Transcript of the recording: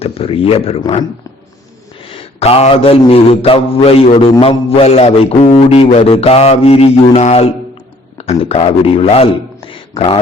பெரிய பெருமான். காதல் மிகு கவ்வையொடு மவ்வல் அவை கூடி வரு காவிரியுனால், அந்த காவிரியுளால்.